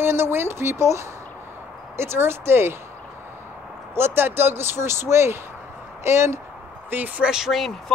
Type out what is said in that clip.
In the wind, people. It's Earth Day. Let that Douglas fir sway. And the fresh rain.